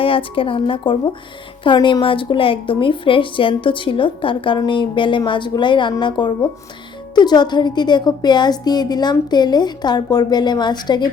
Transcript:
আজকে রান্না করব, কারণ এই মাছগুলো একদমই ফ্রেশ জ্যান্ত ছিল, তার কারণে এই বেলে মাছগুলাই রান্না করব। তো যথারীতি দেখো পেঁয়াজ দিয়ে দিলাম তেলে, তারপর বেলে মাছটাকে।